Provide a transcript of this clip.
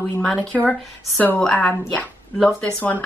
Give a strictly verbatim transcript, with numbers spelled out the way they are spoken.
Manicure. So um, yeah, love this one.